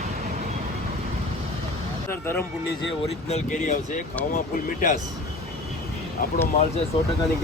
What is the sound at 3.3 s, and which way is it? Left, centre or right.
Speech, left.